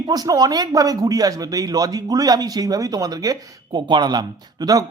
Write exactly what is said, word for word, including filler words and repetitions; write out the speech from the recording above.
প্রশ্ন অনেকভাবে ঘুরিয়ে আসবে, তো এই লজিকগুলোই আমি সেইভাবেই তোমাদেরকে করালাম। তো দেখো।